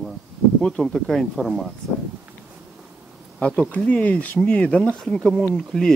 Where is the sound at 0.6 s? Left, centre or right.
Centre.